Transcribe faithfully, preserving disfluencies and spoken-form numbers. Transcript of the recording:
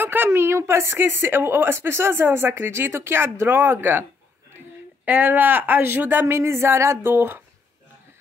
É o caminho para esquecer. As pessoas, elas acreditam que a droga, ela ajuda a amenizar a dor.